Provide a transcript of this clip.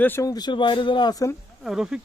দেশ এবং দেশের বাইরে যারা আছেন, রফিক।